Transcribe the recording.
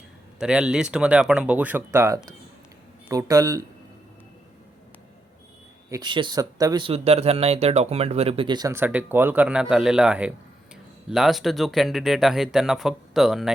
तर या लिस्टमध्ये आपण बघू शकतात, टोटल 127 विद्यार्थ्यांना इथे डॉक्युमेंट व्हेरिफिकेशनसाठी कॉल करण्यात आलेला आहे. लास्ट जो कॅन्डिडेट आहे त्यांना फक्त.